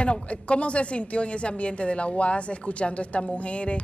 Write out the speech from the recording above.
Bueno, ¿cómo se sintió en ese ambiente de la UAS escuchando a estas mujeres?